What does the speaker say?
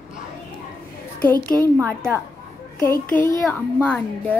Kaikeyi Mata, Kaikeyi అమ్మ అంటే.